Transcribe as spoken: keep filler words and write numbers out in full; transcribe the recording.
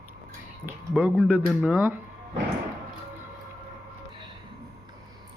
బాగుండదన్నా.